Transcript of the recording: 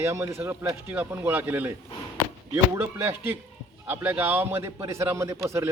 यामध्ये सगळं प्लॅस्टिक आपण गोळा केलेलं आहे. एवढं प्लॅस्टिक आपल्या गावामध्ये, परिसरामध्ये पसरलेलं.